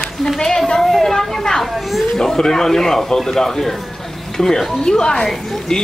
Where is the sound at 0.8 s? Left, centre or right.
Centre.